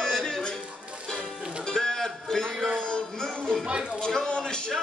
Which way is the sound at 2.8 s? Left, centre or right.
Left.